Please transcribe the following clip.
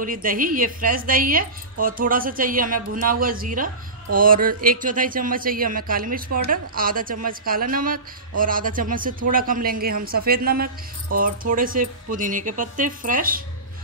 दही, ये फ्रेश दही है। और थोड़ा सा चाहिए हमें भुना हुआ ज़ीरा, और 1/4 चम्मच चाहिए हमें काली मिर्च पाउडर, आधा चम्मच काला नमक और आधा चम्मच से थोड़ा कम लेंगे हम सफ़ेद नमक, और थोड़े से पुदीने के पत्ते फ्रेश।